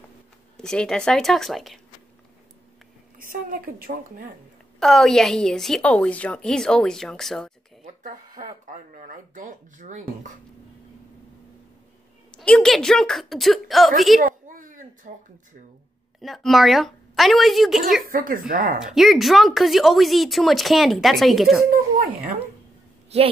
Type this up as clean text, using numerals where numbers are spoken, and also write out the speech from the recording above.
You see, that's how he talks like. You sound like a drunk man. Oh yeah, he is. He always drunk. He's always drunk, so it's okay. What the heck, I man? I don't drink. You get drunk to eat. First of all, who are you even talking to? No, Mario. Anyways, you get Who the frick is that? You're drunk because you always eat too much candy. That's how you get drunk. He doesn't know who I am? Yeah.